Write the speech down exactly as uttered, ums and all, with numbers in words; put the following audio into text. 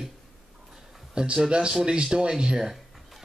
And so that's what he's doing here.